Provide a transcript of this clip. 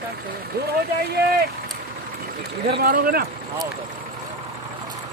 दूर हो जाइए। इधर मारोगे ना?